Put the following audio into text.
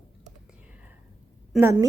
നന്ദി.